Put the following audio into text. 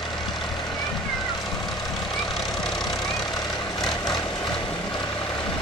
(no speech)